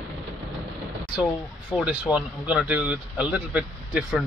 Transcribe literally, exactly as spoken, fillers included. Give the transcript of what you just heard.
So for this one I'm gonna do it a little bit different.